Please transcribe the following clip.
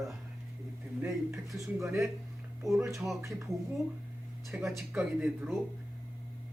이기 때문에 임팩트 순간에 볼을 정확히 보고 채가 직각이 되도록.